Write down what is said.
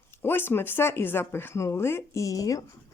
Ось ми все і запихнули, і.